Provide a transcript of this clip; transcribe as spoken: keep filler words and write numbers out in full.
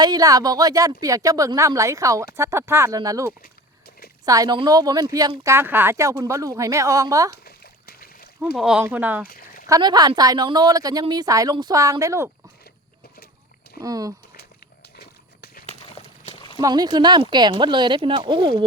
อีหล่าบอกว่าย่านเปียกเจ้าเบิ่งน้ำไหลเข่าชัดทัดทาดแล้วนะลูก สายหนองโนบ่แม่นเพียงกลางขาเจ้าคุณบ่ลูกให้แม่อองบ่ บ่อองพุ่นน่ะคันไม่ผ่านสายหนองโนแล้วก็ยังมีสายลงสวางได้ลูก อืม หมองนี่คือน้ำแก่งหมดเลยได้พี่น้องโอ้โห.